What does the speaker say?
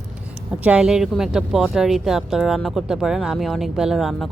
আর চাইলে এরকম একটা পটারিতে আপনারা রান্না করতে পারেন। আমি অনেক বেলা রান্না।